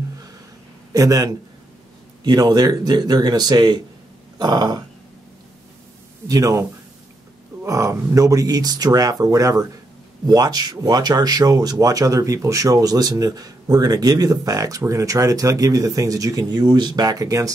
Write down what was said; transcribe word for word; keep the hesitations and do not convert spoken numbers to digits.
And then, you know, they're, they're, they're gonna say, uh, you know, um, nobody eats giraffe or whatever. Watch, watch our shows, watch other people's shows, listen to, we're gonna give you the facts. We're gonna try to tell, give you the things that you can use back against.